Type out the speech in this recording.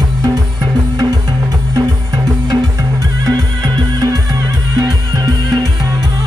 (no speech)